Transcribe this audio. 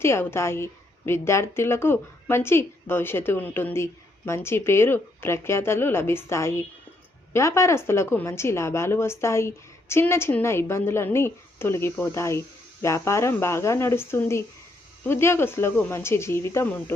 అవుతాయి. విద్యార్థులకు మంచి భవిష్యత్తు ఉంటుంది. మంచి పేరు ప్రఖ్యాతలు లభిస్తాయి. వ్యాపారస్తులకు మంచి లాభాలు వస్తాయి. చిన్న చిన్న ఇబ్బందులన్నీ తొలగిపోతాయి. వ్యాపారం బాగా నడుస్తుంది. ఉద్యోగస్తులకు మంచి జీవితం ఉంటుంది.